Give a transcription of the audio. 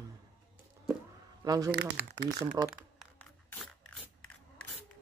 Langsung disemprot.